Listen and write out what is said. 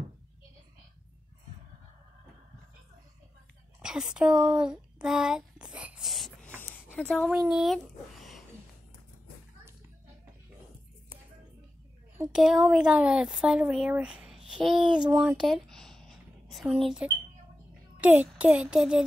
Pestle, that, this. That's all we need. Okay, oh, we got a fight over here. She's wanted. So we need to.